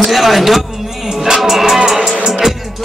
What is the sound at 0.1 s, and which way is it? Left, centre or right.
Speech, centre.